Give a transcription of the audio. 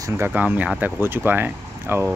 का काम यहाँ तक हो चुका है और।